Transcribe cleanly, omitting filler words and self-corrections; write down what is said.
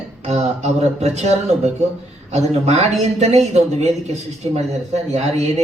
ಅವರ ಪ್ರಚಾರನೂ ಬೇಕು. ಅದನ್ನು ಮಾಡಿ ಅಂತಲೇ ಇದೊಂದು ವೇದಿಕೆ ಸೃಷ್ಟಿ ಮಾಡಿದ್ದಾರೆ ಸರ್. ಯಾರು ಏನೇ.